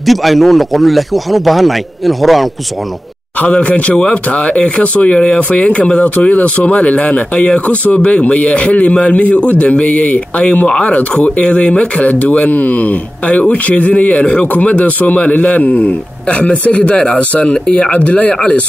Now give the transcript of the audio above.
Dib aynu u noqonno, laakiin waxaan u baahannahay in hore aan ku soconno. Hadalkan jawaabta ah ee ka soo yeedhay afhayeenka madaxtooyada Somaliland ayaa ku soo beegmaya xilli maalmihii u dambeeyey ay mucaaradku eedeymo kala duwan ay u jeedinayeen xukuumadda Somaliland. Axmed Saki Daahir Xasan iyo Cabdilaahi Cali.